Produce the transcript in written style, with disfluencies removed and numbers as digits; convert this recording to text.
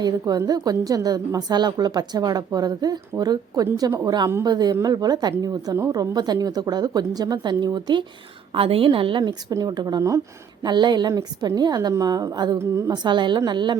இதுக்கு வந்து கொஞ்சம் இந்த மசாலாக்குள்ளே பச்சை வாடை போகிறதுக்கு ஒரு கொஞ்சமாக ஒரு 50 ml போல் தண்ணி ஊற்றணும். ரொம்ப தண்ணி ஊற்றக்கூடாது, கொஞ்சமாக தண்ணி ஊற்றி அதையும் நல்லா மிக்ஸ் பண்ணி விட்டுக்கிடணும். நல்லா எல்லாம் மிக்ஸ் பண்ணி அது மசாலா எல்லாம் நல்லா.